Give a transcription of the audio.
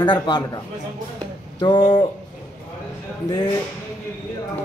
नगर पालिका तो।